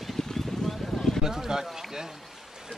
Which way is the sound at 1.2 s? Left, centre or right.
Centre.